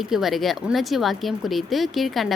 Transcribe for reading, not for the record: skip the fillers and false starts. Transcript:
வருக. உணர்ச்சி வாக்கியம் குறித்து கீழ்கண்ட.